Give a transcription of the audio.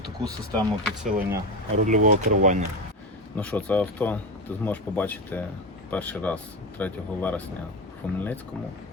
Таку систему підсилення рульового керування. Ну що, це авто ти зможеш побачити перший раз 3 вересня в Хмельницькому.